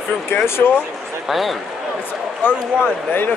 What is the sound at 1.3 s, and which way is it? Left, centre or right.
Speech, centre.